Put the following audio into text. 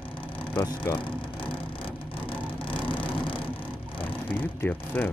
確か。あれ、冬ってやってたよ。